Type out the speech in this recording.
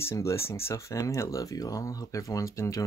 Peace and blessings, Self Family. I love you all. Hope everyone's been doing